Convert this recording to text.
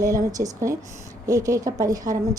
చేసుకునే ఏకైక పరిహారం అని.